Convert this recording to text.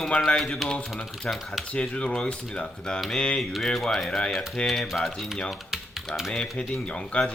Normalize도 저는 그냥 같이 해주도록 하겠습니다. 그 다음에 UL과 LI한테 마진 0, 그 다음에 패딩 0까지.